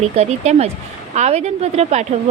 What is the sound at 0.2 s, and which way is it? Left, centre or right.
A woman's voice, right.